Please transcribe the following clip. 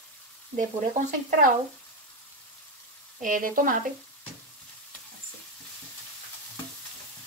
De puré concentrado de tomate. Así.